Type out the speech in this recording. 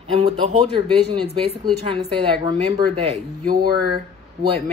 And with the hold your vision, it's basically trying to say that remember that you're what